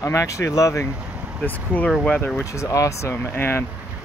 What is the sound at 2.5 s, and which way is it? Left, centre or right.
Speech, left.